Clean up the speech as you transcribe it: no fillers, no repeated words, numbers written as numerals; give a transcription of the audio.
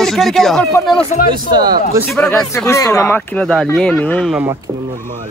Ricarichiamo col pannello solare. Questa è una macchina da alieni, non una macchina normale.